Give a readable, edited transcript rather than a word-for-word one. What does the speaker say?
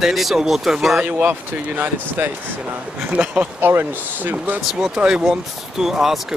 They didn't or whatever. Fly you off to United States, you know. No. Orange suit. That's what I want to ask.